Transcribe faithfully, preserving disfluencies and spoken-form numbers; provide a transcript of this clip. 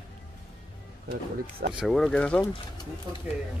Caracolitos. ¿Seguro que esas son? Sí, porque...